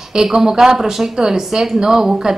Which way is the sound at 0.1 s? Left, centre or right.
Right.